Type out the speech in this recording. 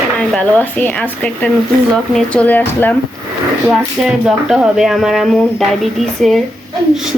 আমি ভালো আছি। আজকে একটা নতুন ব্লগ নিয়ে চলে আসলাম। তো আজকের ব্লগটা হবে আমার আম্মুর ডায়াবেটিসের।